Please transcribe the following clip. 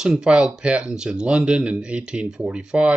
Filed patents in London in 1845.